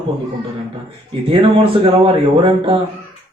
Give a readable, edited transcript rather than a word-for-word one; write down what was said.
పొందుకుంటారంట. ఈ దీన మనసు గలవారు ఎవరంట?